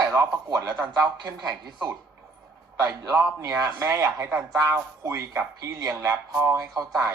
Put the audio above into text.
แต่รอบประกวดแล้วจันเจ้าเข้มแข็งที่สุด แต่รอบเนี้ย แม่อยากให้จันเจ้าคุยกับพี่เลี้ยงและพ่อให้เข้าใจ